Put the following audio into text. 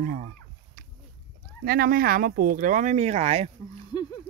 แนะนำให้หามาปลูกแต่ว่าไม่มีขาย